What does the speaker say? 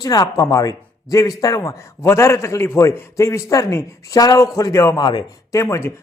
સૂચના આપવામાં આવી. જે વિસ્તારોમાં વધારે તકલીફ હોય તે વિસ્તારની શાળાઓ ખોલી દેવામાં આવે તેમજ.